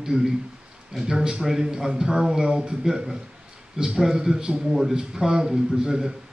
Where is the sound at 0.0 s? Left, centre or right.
Centre.